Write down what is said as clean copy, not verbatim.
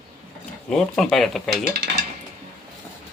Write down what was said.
લોટ પણ ભારે તપાય જો.